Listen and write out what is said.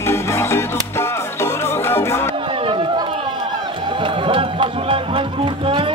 Wiem, że to ta, którą zabiorę. Bez koszulek, bez kurtek.